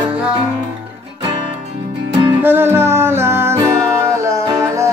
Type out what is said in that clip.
La la la la la la.